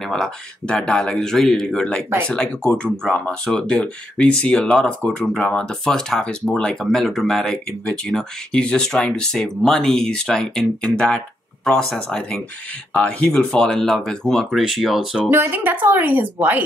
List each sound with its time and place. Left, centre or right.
0.1 s speech: centre
15.2 s speech: right